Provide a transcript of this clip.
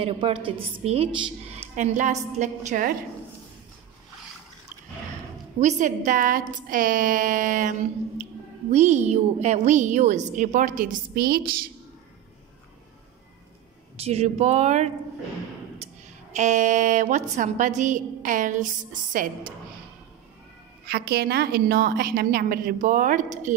Reported speech. In last lecture we said that we use reported speech to report what somebody else said. حكينا انه احنا بنعمل report.